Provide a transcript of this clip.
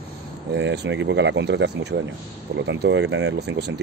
Es un equipo que a la contra te hace mucho daño. Por lo tanto, hay que tener los cinco sentidos.